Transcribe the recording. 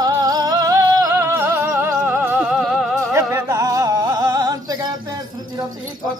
ये वेदांत कहते हैं श्रुति रति।